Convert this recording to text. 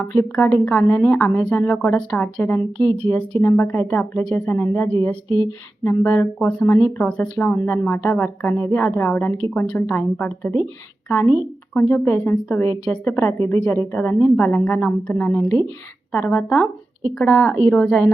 Flipkart ఇంకా అలానే అమెజాన్లో కూడా స్టార్ట్ చేయడానికి జిఎస్టీ నెంబర్కి అయితే అప్లై చేశానండి. ఆ జిఎస్టీ నెంబర్ కోసమని ప్రాసెస్లో ఉందన్నమాట వర్క్ అనేది. అది రావడానికి కొంచెం టైం పడుతుంది, కానీ కొంచెం పేషెన్స్తో వెయిట్ చేస్తే ప్రతిదీ జరుగుతుందని నేను బలంగా నమ్ముతున్నానండి. తర్వాత ఇక్కడ ఈరోజు అయిన.